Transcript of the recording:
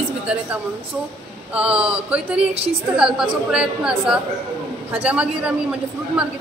भितर येता म्हणून. सो खंय तरी एक शिस्त घालपाचो प्रयत्न आसा. हाज्या मागीर आमी म्हणजे फ्रूट मार्केट.